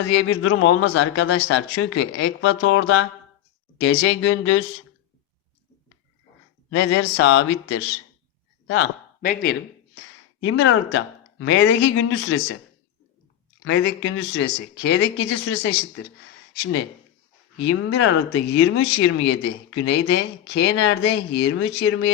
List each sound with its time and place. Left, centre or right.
0.1 s speech: left
4.3 s speech: left
6.7 s speech: left
9.2 s speech: left
10.4 s speech: left
13.6 s speech: left
17.9 s speech: left